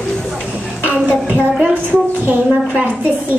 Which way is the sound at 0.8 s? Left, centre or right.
Right.